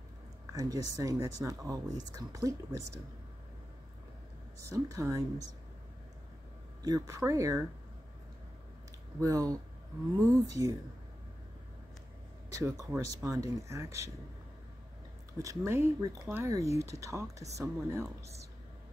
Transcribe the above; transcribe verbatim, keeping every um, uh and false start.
I'm just saying that's not always complete wisdom. Sometimes your prayer will move you to a corresponding action, which may require you to talk to someone else.